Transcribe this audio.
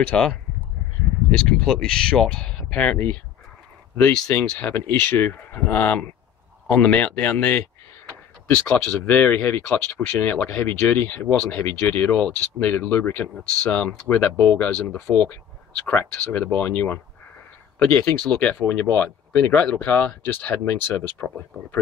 Motor is completely shot. Apparently these things have an issue on the mount down there. This clutch is a very heavy clutch to push in and out, like a heavy duty. It wasn't heavy duty at all, it just needed lubricant. It's where that ball goes into the fork, it's cracked, so we had to buy a new one. But yeah, things to look out for when you buy it. Been a great little car, just hadn't been serviced properly.